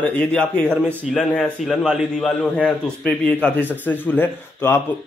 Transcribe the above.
यदि आपके घर में सीलन है, सीलन वाली दीवारों हैं, तो उस पर भी ये काफ़ी सक्सेसफुल है। तो आप